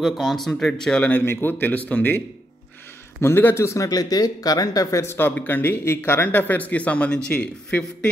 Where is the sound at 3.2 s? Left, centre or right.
Left.